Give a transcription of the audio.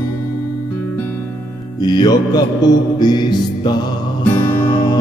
Joka puhdistaa.